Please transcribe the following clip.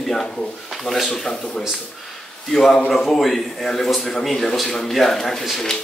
Bianco non è soltanto questo. Io auguro a voi e alle vostre famiglie, ai vostri familiari, anche se